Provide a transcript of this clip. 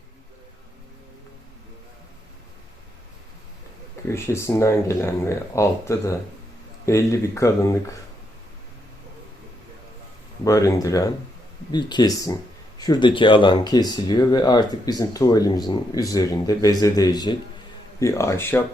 Köşesinden gelen ve altta da belli bir kalınlık barındıran bir kesim. Şuradaki alan kesiliyor ve artık bizim tuvalimizin üzerinde beze değecek bir ahşap.